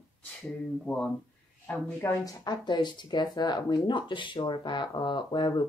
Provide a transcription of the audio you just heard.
2, 1. And we're going to add those together, and we're not just sure about where we'll